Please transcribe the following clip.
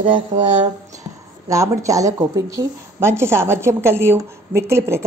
రాఘవ. రాముడు చాలా కోపించి మంచి సామర్థ్యం కలిగి మిక్కిలి.